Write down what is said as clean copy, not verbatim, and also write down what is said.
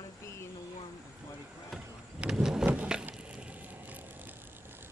To be in the warm. That's why the crabs are.